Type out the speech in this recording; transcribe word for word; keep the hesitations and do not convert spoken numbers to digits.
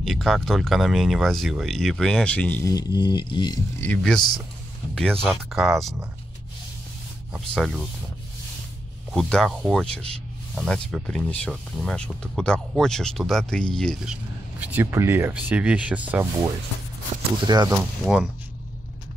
И как только она меня не возила. И, понимаешь, и, и, и, и, и без, безотказно. Абсолютно. Куда хочешь, она тебя принесет. Понимаешь, вот ты куда хочешь, туда ты и едешь. В тепле, все вещи с собой. Тут рядом вон.